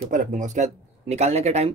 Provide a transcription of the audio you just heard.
ऊपर रख दूंगा। उसके बाद निकालने के टाइम।